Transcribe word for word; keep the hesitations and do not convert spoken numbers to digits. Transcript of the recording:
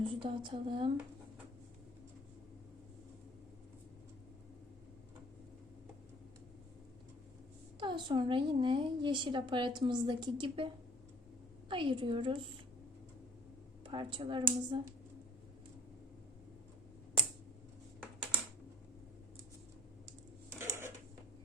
Da atalım. Daha sonra yine yeşil aparatımızdaki gibi ayırıyoruz parçalarımızı.